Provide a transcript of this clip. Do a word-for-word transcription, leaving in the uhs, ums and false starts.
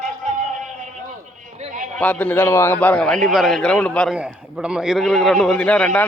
பார்த்து நிதானமாக வாங்க. பாருங்கள், வண்டி பாருங்கள், கிரவுண்டு பாருங்கள். இப்போ நம்ம இருக்கிற கிரவுண்டு பார்த்தீங்கன்னா ரெண்டாம்.